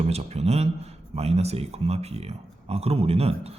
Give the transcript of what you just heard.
점의 좌표는 마이너스 a, b예요. 아, 그럼 우리는